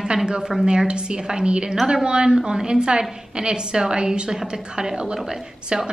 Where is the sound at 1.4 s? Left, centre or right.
Right.